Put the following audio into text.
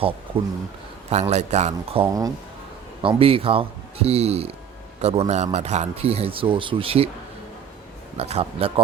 ขอบคุณทางรายการของ น้องบี้เขาที่กรุณามาทานที่ไฮโซซูชิ นะครับ แล้วก็